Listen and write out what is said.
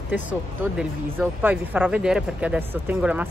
Sotto del viso. Poi vi farò vedere, perché adesso tengo la maschera.